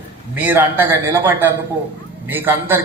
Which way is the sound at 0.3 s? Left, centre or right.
Centre.